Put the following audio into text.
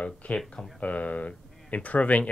Keep improving.